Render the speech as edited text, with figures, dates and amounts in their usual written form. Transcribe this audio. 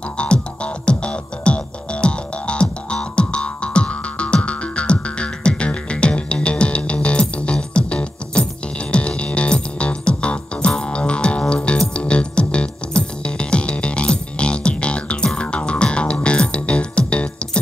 (no speech)